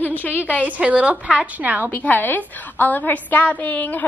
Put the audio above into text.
I can show you guys her little patch now because all of her scabbing, her